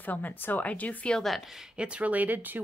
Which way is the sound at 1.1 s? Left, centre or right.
Centre.